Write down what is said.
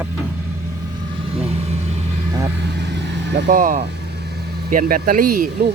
นี่ นะครับ แล้วก็ เปลี่ยนแบตเตอรี่ลูก